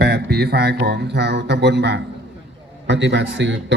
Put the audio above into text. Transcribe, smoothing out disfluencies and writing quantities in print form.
8 ผีไฟของชาวตำบลบะ ปฏิบัติสืบต่อ